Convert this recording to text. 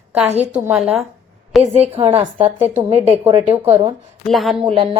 काही तुम्हाला हे जे खण असतात ते तुम्ही डेकोरेटिव्ह करून लहान मुलांना.